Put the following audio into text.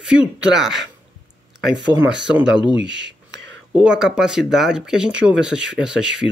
Filtrar a informação da luz, ou a capacidade, porque a gente ouve essas